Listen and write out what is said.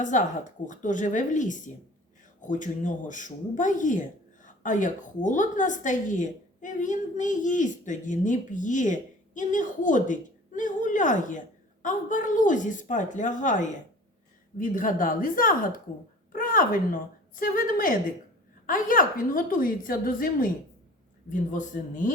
Загадку, хто живе в лісі. Хоч у нього шуба є, а як холод настає, він не їсть тоді, не п'є і не ходить, не гуляє, а в барлозі спать лягає. Відгадали загадку? Правильно, це ведмедик. А як він готується до зими? Він восени.